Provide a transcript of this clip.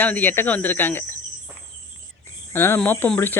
வந்து எட்டக்க வந்திருக்காங்க. அதனால் மோப்பம் பிடிச்ச.